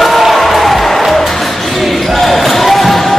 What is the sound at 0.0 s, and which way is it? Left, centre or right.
Music, centre.